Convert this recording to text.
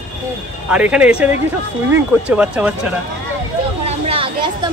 আর এখানে এসে দেখি সব সুইমিং করছে বাচ্চা বাচ্চারা। যখন আমরা আগে আসতাম।